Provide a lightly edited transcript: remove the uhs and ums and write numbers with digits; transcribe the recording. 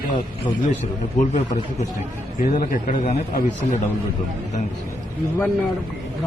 అట్లా వదిలేసారు, అవి కోల్పోయే పరిస్థితికి వచ్చినాయి. పేదలకు ఎక్కడ కానీ అవి ఇస్తలే డబుల్ బెడ్రూమ్ దానికి. ఇవ్వన్నాడు.